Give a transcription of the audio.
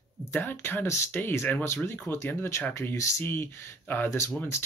That kind of stays. And what's really cool, at the end of the chapter, you see this woman's